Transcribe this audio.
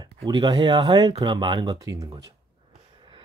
우리가 해야 할 그런 많은 것들이 있는 거죠.